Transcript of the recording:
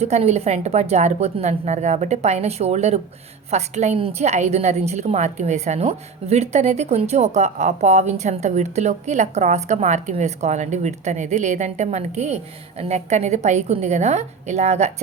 కానీ వీళ్ళు front part జారిపోతుంది అంటున్నారు కాబట్టి పైన shoulder first line నుంచి 5.5 ఇంచులకు మార్కింగ్ వేశాను. విడ్త్ అనేది కొంచెం ఒక పావు ఇంచ్ అంత విడ్త్లోకి ఇలా క్రాస్గా మార్కింగ్ వేసుకోవాలండి విడ్త్ అనేది. లేదంటే మనకి నెక్ అనేది పైకి ఉంది కదా, ఇలాగా.